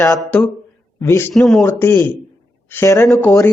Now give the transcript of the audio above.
సాక్షాత్తు విష్ణుమూర్తి శరణు కోరి.